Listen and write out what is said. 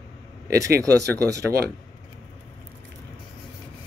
It's getting closer and closer to 1.